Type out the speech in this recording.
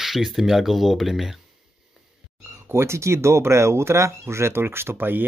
Фашистами оглоблями. Котики, доброе утро. Уже только что поели.